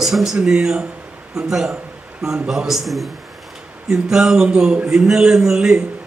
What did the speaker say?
ಪ್ರಶಂಸನೀಯ ಅಂತ ನಾನು ಭಾವಿಸ್ತೀನಿ. ಇಂಥ ಒಂದು ಹಿನ್ನೆಲೆಯಲ್ಲಿ.